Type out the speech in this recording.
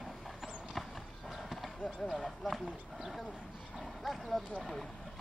Ăla, lasă, lasă că l-aduc înapoi.